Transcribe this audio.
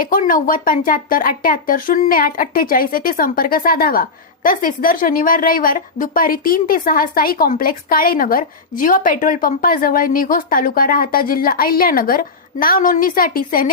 8975780848 येथे संपर्क साधावा. तसेच दर शनिवार रविवार दुपारी 3 ते 6 साई कॉम्प्लेक्स, काळेनगर, जिओ पेट्रोल पंपाजवळ, निघोज, तालुका राहता, जिल्हा अहिल्यानगर. नाव नोंदणीसाठी.